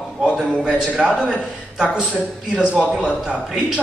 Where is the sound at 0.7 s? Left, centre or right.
Centre.